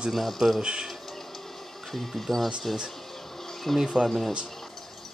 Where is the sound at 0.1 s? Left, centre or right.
Centre.